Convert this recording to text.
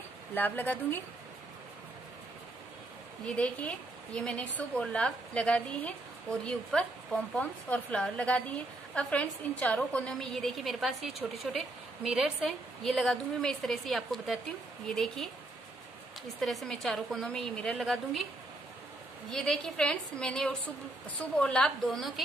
लाभ लगा दूंगी। ये देखिए, ये मैंने शुभ और लाभ लगा दी है और ये ऊपर पॉम पॉम्स और फ्लावर लगा दिए हैं। अब फ्रेंड्स इन चारों कोनों में ये देखिए मेरे पास ये छोटे छोटे मिरर्स हैं, ये लगा दूंगी मैं इस तरह से, आपको बताती हूँ। ये देखिए इस तरह से मैं चारों कोनों में ये मिरर लगा दूंगी। ये देखिए फ्रेंड्स, मैंने और शुभ और लाभ दोनों के।